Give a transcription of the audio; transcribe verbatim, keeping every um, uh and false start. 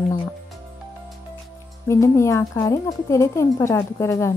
මෙන්න මේ ආකාරයෙන් අපි තෙලේ තෙම්පරාදු කරගන්නවා.